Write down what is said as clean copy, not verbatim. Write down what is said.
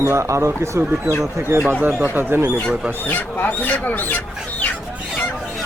আমরা আরো কিছু বিক্রেতা থেকে বাজার দরটা জেনে নিব এ পাশে।